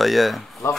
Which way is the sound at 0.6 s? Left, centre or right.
Left.